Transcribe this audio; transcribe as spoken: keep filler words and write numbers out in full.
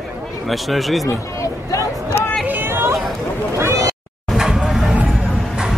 Ночной жизни.